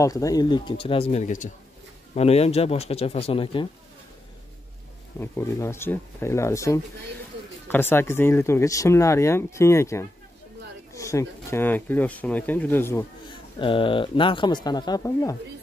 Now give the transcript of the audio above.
6dan 52 razmergacha. Mana bu ham ja boshqacha fason ekan. Mana ko'ringlarchi, taglari shim 48dan 54gacha, shimlari ham keng ekan. Shim, клёш shim ekan, juda zo'r. Narximiz qanaqa, opa, bular?